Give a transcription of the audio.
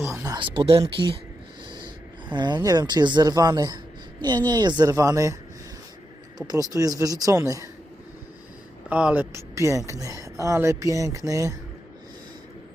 Na spodenki. Nie wiem, czy jest zerwany. Nie, nie jest zerwany. Po prostu jest wyrzucony. Ale piękny, ale piękny.